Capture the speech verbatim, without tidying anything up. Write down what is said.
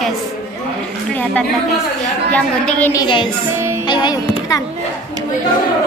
Guys, kelihatan lah guys. Yang gunting ini guys. Ayo ayo cepetan.